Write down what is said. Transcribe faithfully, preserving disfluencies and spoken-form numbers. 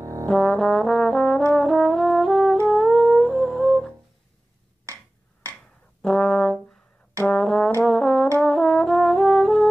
(no speech)